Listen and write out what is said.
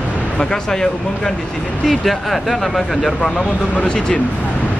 Maka saya umumkan di sini tidak ada nama Ganjar Pranowo untuk ngurus izin.